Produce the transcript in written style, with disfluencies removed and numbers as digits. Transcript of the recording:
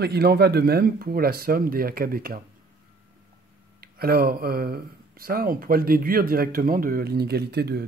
Il en va de même pour la somme des AKBK. Alors, ça, on pourrait le déduire directement de l'inégalité de